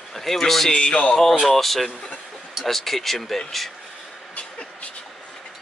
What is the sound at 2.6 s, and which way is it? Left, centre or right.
Speech, centre.